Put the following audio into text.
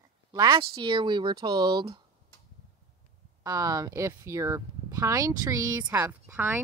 Last year we were told if your pine trees have pine